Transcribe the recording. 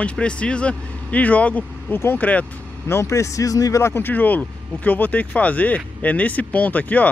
Onde precisa e jogo o concreto. Não preciso nivelar com tijolo. O que eu vou ter que fazer é nesse ponto aqui, ó.